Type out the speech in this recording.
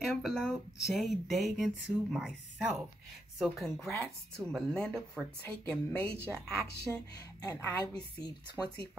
Envelope, J. Dagan to myself. So congrats to Melinda for taking major action, and I received $25.